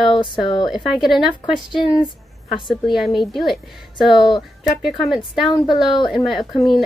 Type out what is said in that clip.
So if I get enough questions, possibly I may do it. So drop your comments down below in my upcoming